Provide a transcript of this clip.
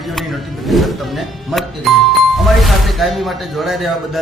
વિડીયોની નોટિફિકેશન તમને મળતી રહે. અમારી સાથે કાયમી માટે જોડાઈ રહેવા બદલ.